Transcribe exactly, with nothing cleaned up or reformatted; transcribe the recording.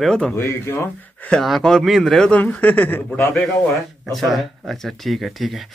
रहे हो तुम? वही क्यों? आंखों मींद रहे हो तुम? तो बुढ़ापे का वो है। अच्छा अच्छा, ठीक है ठीक है।